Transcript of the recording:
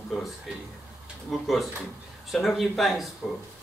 Łukowskim. Szanowni Państwo,